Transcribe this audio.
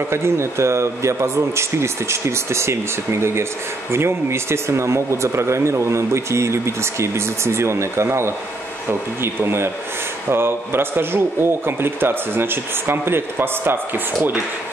41 это диапазон 400-470 МГц. В нем, естественно, могут запрограммированы быть и любительские безлицензионные каналы LPD и PMR. Расскажу о комплектации. Значит, в комплект поставки входит